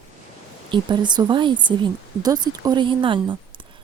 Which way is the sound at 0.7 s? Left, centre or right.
Centre.